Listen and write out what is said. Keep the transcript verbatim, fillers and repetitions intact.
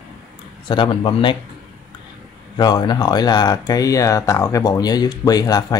Sau đó mình bấm Next. Rồi nó hỏi là cái uh, tạo cái bộ nhớ u ét bê hay là file.